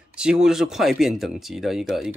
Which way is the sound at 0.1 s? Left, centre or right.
Centre.